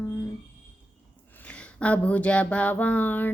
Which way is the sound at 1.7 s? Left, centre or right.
Left.